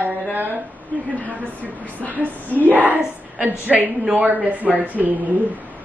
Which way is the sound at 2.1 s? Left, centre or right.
Right.